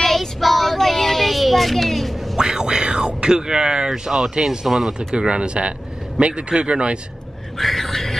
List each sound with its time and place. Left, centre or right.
0.0 s child singing: centre
2.3 s speech: right
4.1 s speech: centre
5.1 s speech: right
7.5 s a sound: centre